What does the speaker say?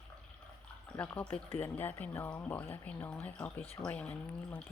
เราก็ไปเตือนญาติพี่น้อง บอกญาติพี่น้องให้เขาไปช่วยอย่างนั้นบางที